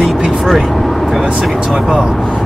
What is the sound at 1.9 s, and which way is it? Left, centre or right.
Speech, centre.